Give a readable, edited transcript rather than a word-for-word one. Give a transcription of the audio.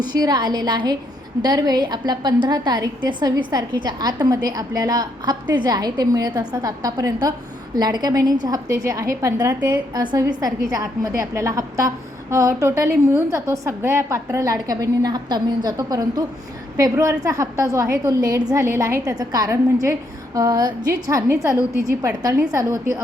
उशिरा आलेला आहे. दरवेळी आपला 15 तारीख ते 26 तारखेच्या आतमध्ये आपल्याला हप्ते जे आहे ते मिळत असतात. आत्तापर्यंत लाडक्या बहिणींचे हप्ते जे आहे 15 ते 26 तारखेच्या आतमध्ये आपल्याला हप्ता टोटली मिळून जातो. सगळ्या पात्र लाडक्या बहिणींना हप्ता मिळून जातो. परंतु फेब्रुवारीचा हप्ता जो आहे तो लेट झालेला आहे. त्याचं कारण म्हणजे जी छाननी चालू होती, जी पडताळणी चालू होती.